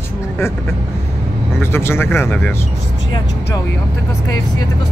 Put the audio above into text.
Ma być dobrze nagrane, wiesz. Z przyjaciół Joey. On tylko z KFC, ja tylko z